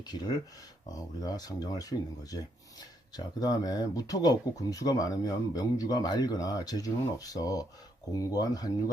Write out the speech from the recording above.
길을 우리가 상정할 수 있는 거지. 자, 그 다음에 무토가 없고 금수가 많으면 명주가 맑으나 재주는 없어 공고한 한유가.